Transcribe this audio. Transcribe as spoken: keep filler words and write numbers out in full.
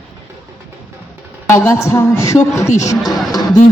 অগাছা শক্তি।